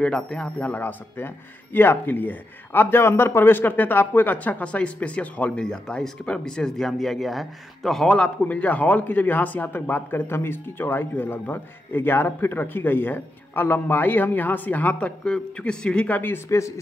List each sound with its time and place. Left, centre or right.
0.0 s speech: centre
8.5 s speech: centre
16.4 s speech: left